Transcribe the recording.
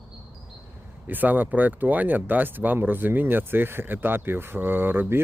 І саме проєктування дасть вам розуміння цих етапів робіт.